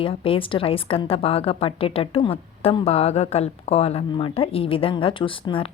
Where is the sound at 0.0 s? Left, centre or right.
Left.